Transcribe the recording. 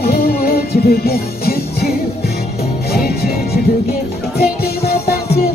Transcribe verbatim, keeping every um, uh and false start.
Choo boogie, choo choo, choo choo choo boogie. Take me right back to.